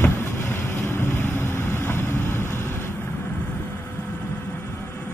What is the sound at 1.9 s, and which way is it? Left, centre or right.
Vehicle, left.